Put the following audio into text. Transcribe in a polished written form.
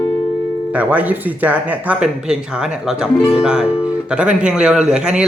แต่ว่ายิปซีแจ๊สเนี่ยถ้าเป็นเพลงช้าเนี่ยเราจับตรงนี้ได้ แต่ถ้าเป็นเพลงเร็วเราเหลือแค่นี้